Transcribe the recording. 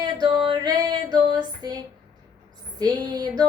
Do, Re, Do, Si, Si, Do.